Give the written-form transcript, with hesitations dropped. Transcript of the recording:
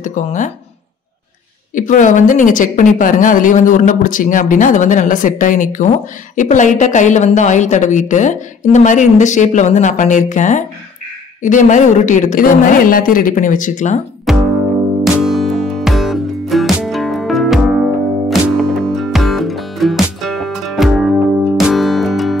எடுத்துக்கோங்க. இப்போ வந்து நீங்கள் செக் பண்ணி பாருங்கள், அதுலேயே வந்து உருண்டை பிடிச்சிங்க அப்படின்னா அது வந்து நல்லா செட் ஆகி நிற்கும். இப்போ லைட்டாக கையில் வந்து ஆயில் தடவிட்டு இந்த மாதிரி இந்த ஷேப்பில் வந்து நான் பண்ணியிருக்கேன். இதே மாதிரி உருட்டி எடுத்து இதே மாதிரி எல்லாத்தையும் ரெடி பண்ணி வச்சுக்கலாம்.